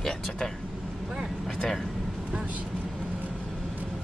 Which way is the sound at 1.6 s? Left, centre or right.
Centre.